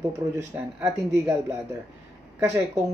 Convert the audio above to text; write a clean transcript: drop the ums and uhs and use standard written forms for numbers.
Nagpo-produce niyan at hindi gallbladder. Kasi kung